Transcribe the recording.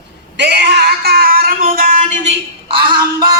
దేహాకారముగానిది అహంభా.